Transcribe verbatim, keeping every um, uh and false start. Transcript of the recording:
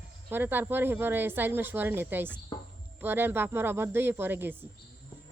পরে তারপরে এরপরে চার মাস পরে নিতে আইসি। পরে আমি বাপ মার অবাধ্য হয়ে পরে গেছি।